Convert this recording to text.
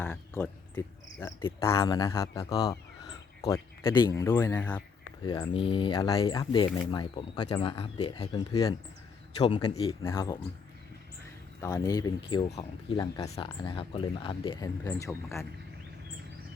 ากกด ติดตามนะครับ แล้วก็ กดกระดิ่งด้วยนะครับ เผื่อมีอะไรอัปเดตใหม่ๆ ผมก็จะมาอัปเดตให้เพื่อนๆ ชมกันอีกนะครับผม ตอนนี้เป็นคิวของพี่ลังกาสานะครับ ก็เลยมาอัปเดตให้เพื่อนๆชมกัน